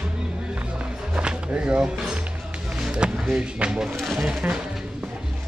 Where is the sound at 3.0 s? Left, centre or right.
Right.